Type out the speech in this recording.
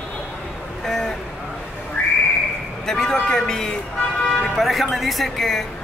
Debido a que mi pareja me dice que